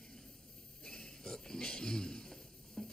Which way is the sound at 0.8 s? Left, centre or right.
Centre.